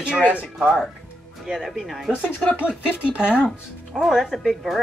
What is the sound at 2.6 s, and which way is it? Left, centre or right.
Speech, right.